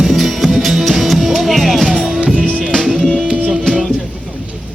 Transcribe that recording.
Ні, це ще. Щоб віолончель.